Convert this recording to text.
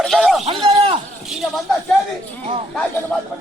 இங்க வந்தா சரி. நாய்க்கு.